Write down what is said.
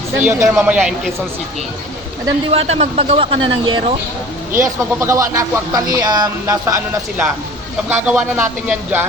See you there mamaya in Quezon City. Madam Diwata, magpagawa ka na ng yero? Yes, magpapagawa na ako. Actually, nasa ano na sila. So, magagawa na natin yan dyan.